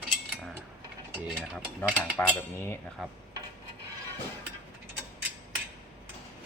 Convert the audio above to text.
โอเคนะครับน็อตหางปลาแบบนี้นะครับ